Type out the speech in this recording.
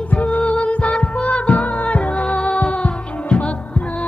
Chun zan khua vara.